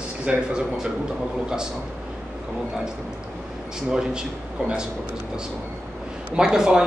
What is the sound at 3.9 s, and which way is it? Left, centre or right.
Speech, centre.